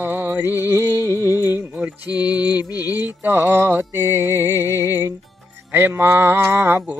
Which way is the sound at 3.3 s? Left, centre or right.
Right.